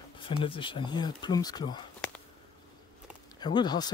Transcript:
Befindet sich dann hier das Plumpsklo. Ja gut, hast du.